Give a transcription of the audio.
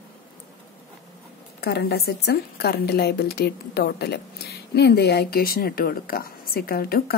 Current അസറ്റ്സും current liability ടോട്ടലും. ഇനി എന്ത് ചെയ്യുക? ഇക്വേഷൻ ഇട്ട് കൊടുക്കുക. Is equal to.